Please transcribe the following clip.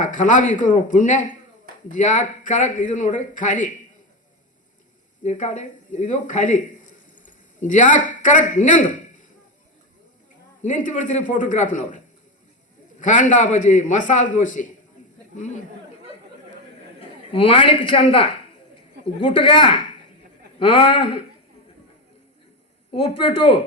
ಕಲಾವಿದರು ಪುಣ್ಯ. ಯಾಕರ ಇದು ನೋಡ್ರಿ, ಖಾಲಿ. ಈ ಕಡೆ ಇದು ಖಾಲಿ. ಜಾಕರಕ್ ನಿಂತು ಬಿಡ್ತೀರಿ ಫೋಟೋಗ್ರಾಫ್ನವ್ರು. ಖಾಂಡಾ ಬಜಿ, ಮಸಾಲೆ ದೋಸೆ, ಮಾಣಿಕ್ ಚಂದ, ಗುಟ್ಗ, ಉಪ್ಪಿಟ್ಟು.